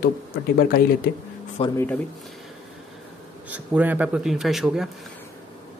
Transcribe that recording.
तो बट एक बार कर ही लेते फॉर्मेट अभी। सो पूरा यहाँ पे आपका क्लीन फ्रेश हो गया।